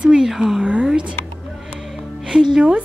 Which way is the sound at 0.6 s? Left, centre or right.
Right.